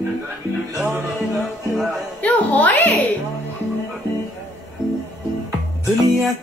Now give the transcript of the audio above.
হয়।